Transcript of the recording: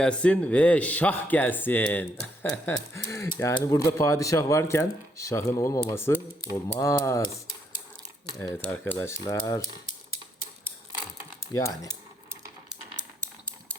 Gelsin ve şah gelsin. Yani burada padişah varken şahın olmaması olmaz. Evet arkadaşlar. Yani.